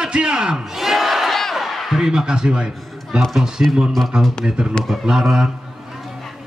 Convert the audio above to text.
Siang. Terima kasih wa'in. Bapak Simon Makahuk Neter Nokak Laran.